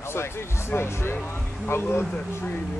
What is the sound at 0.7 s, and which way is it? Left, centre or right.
Speech, left.